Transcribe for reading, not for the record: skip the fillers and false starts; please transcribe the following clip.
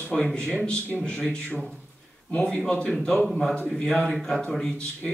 Swoim ziemskim życiu. Mówi o tym dogmat wiary katolickiej.